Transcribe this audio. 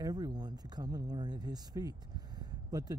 Everyone to come and learn at his feet. But the